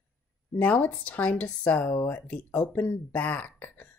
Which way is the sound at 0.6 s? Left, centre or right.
Centre.